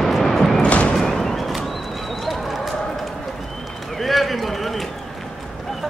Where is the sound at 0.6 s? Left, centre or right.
Left.